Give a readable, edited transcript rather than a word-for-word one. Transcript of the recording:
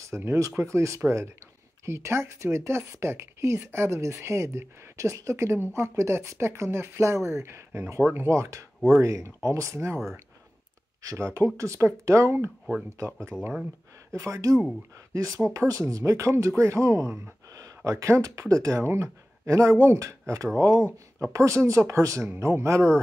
The news quickly spread. He talks to a dust speck. He's out of his head. Just look at him walk with that speck on that flower. And Horton walked, worrying, almost an hour. Should I put the speck down? Horton thought with alarm. If I do, these small persons may come to great harm. I can't put it down, and I won't, after all. A person's a person, no matter.